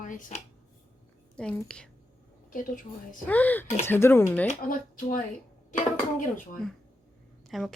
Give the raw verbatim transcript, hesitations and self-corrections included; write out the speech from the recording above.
좋아해서. Thank you. 깨도 좋아해서. 제대로 먹네. 아, 나 좋아해. 깨랑 참기름 좋아해. 잘.